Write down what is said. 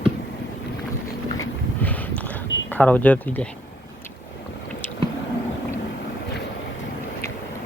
ખારો ઝેર થઈ જાય.